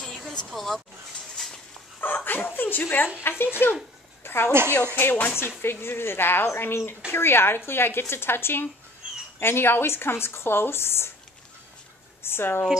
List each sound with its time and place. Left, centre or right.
0.0 s a sound: centre
0.5 s speech: centre
1.3 s a sound: centre
2.0 s speech: left
3.2 s speech: left
4.2 s a sound: left
4.5 s speech: right
4.9 s speech: left
5.6 s speech: left
12.3 s speech: left